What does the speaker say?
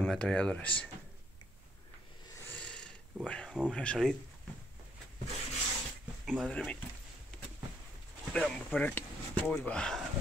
Ametralladoras. Bueno, vamos a salir. Madre mía. Veamos por aquí. Uy, va.